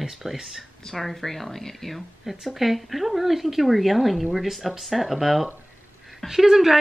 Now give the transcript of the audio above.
Misplaced. Sorry for yelling at you. It's okay. I don't really think you were yelling. You were just upset about. She doesn't drive.